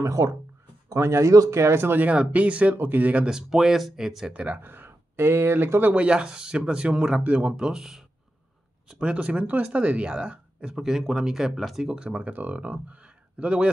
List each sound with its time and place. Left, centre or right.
0.0 s speech: right
0.8 s speech: right
2.0 s speech: right
3.3 s speech: centre
4.3 s speech: right
4.6 s speech: right
5.9 s speech: centre
8.8 s speech: centre
12.1 s speech: right